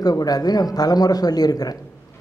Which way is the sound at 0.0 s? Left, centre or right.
Left.